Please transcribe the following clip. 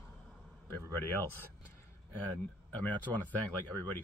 Everybody else. And I mean, I just want to thank like everybody.